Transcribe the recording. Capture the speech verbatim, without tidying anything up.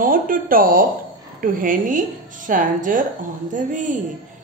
Not to talk to any stranger on the way.